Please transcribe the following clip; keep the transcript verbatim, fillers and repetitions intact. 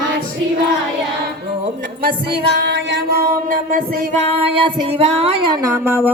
శివాయ. ఓం నమ శివాయ, ఓం నమ శివాయ, శివాయ నమ.